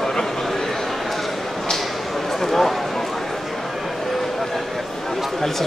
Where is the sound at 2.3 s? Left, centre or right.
Centre.